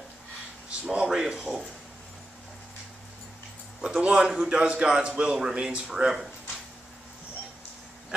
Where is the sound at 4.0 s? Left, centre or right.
Centre.